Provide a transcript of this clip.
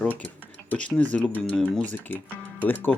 Років почни з улюбленої музики, легкого.